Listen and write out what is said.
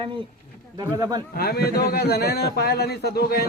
आम्ही दरवाजा बंद. आम्ही दोघा जणांना पाहायला नाही, दोघं.